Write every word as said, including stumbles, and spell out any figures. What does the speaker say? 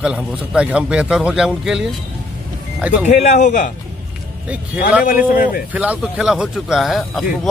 कल हम हो सकता है कि हम बेहतर हो जाए उनके लिए। तो खेला होगा नहीं, खेला आने वाले समय में। फिलहाल तो खेला हो चुका है। अब।